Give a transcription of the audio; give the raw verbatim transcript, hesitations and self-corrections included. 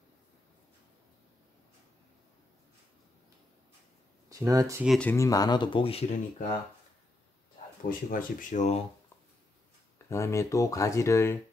지나치게 점이 많아도 보기 싫으니까 잘 보시고 하십시오. 그 다음에 또 가지를.